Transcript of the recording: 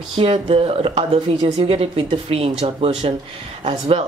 Here the other features, you get it with the free InShot version as well.